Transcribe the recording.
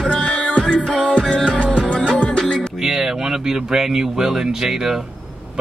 Yeah, want to be the brand new Will and Jada.